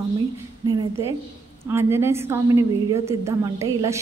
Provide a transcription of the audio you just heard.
నేనైతే ఆంజనేయ స్వామిని వీడియో తీద్దామంటే ఇలా.